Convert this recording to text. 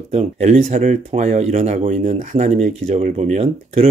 등 엘리사를 통하여 일어나고 있는 하나님의 기적을 보면 그를